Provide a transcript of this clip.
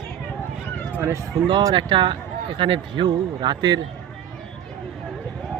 মানে সুন্দর একটা এখানে ভিউ রাতের।